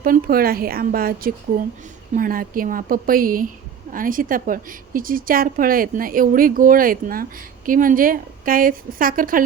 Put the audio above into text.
पण फळ आहे, आंबा, चिक्कू म्हणा किंवा पपई आणि सीताफळ, ही जी चार फळं आहेत ना, एवढी गोड आहेत ना की म्हणजे काय साखर खाल्ल्या.